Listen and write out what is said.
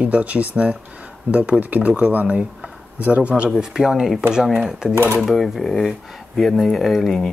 I docisnę do płytki drukowanej, zarówno żeby w pionie i poziomie te diody były w jednej linii.